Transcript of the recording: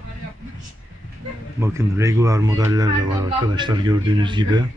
Bakın, regular modeller de var arkadaşlar, gördüğünüz gibi.